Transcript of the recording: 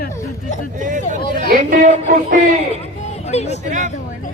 Indian कुस्ती.